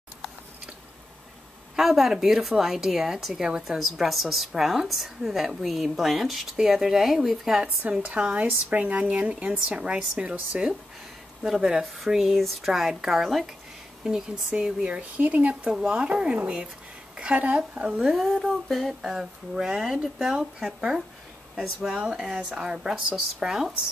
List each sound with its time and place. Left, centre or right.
1.8 s a woman's voice: centre
7.8 s speech: right
8.2 s speech: centre
8.5 s speech: right
11.8 s a woman's voice: centre; by 15.7 s right
15.7 s speech: right
18.0 s a woman's voice: centre